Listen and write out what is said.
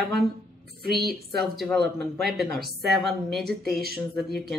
Free self-development webinars, 7 meditations that you can